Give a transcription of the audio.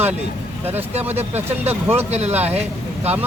आली तर रस्त्यामध्ये प्रचंड घोळ केलेला आहे. कामं.